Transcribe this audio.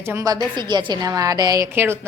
જમવા બેસી ગયા છે ને અમારે ખેડૂત.